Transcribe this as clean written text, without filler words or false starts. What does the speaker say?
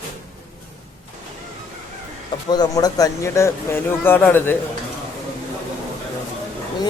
അപ്പോൾ നമ്മുടെ കഞ്ഞിയുടെ മെനു കാർഡാണിത്.